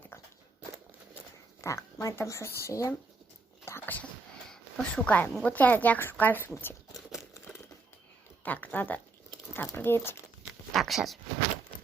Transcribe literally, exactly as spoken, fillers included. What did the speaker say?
Так, у мене там щось ще є. Так, зараз пошукаємо. Вот я як шукаю в сумці. Так, надо. Так, привіт. Так, сейчас.